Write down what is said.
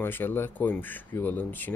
Maşallah koymuş yuvalığın içine.